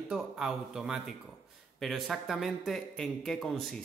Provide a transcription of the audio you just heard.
Automático. Pero exactamente en qué consiste.